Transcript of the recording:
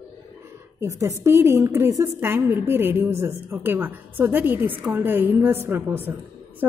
If the speed increases, time will be reduces. ஓகேவா? So that it is called inverse proportion. So.